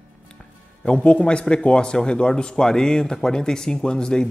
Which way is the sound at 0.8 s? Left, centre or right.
Centre.